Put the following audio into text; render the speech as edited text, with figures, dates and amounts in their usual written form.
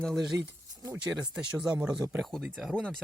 Лежить, ну, через те, що заморозок приходиться, грона вся.